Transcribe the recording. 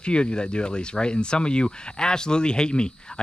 Few of you that do at least, right? And some of you absolutely hate me.